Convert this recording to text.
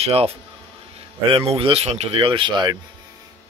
Shelf. I then move this one to the other side.